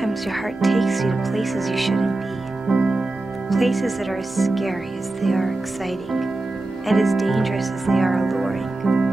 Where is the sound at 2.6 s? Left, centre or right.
Right.